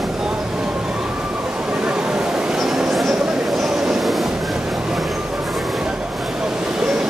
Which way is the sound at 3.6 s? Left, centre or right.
Centre.